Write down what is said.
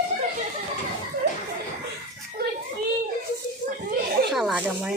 মশা লাগে।